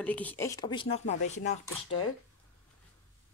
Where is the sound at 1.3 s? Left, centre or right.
Centre.